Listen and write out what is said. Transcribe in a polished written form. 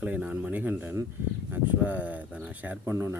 நான் மணிகண்டன். ஆக்சுவலாக அதை நான் ஷேர் பண்ணணும்னு.